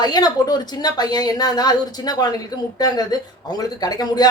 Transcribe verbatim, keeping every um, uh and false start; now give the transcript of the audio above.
பையனை போட்டு ஒரு சின்ன பையன் என்ன இருந்தா அது ஒரு சின்ன குழந்தைங்களுக்கு முட்டைங்கிறது அவங்களுக்கு கிடைக்க முடியாது.